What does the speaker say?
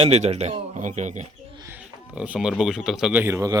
Result आहे. Okay okay. तो समोर बघू शकता, सगळं हिरवगार.